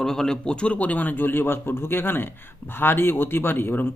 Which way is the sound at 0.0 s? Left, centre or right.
Centre.